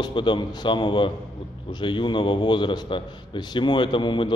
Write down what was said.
Господом с самого вот уже юного возраста. То есть всему этому мы